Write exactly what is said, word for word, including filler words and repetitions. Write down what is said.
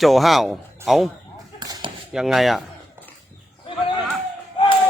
โจห้าวเอา ยังไงอ่ะ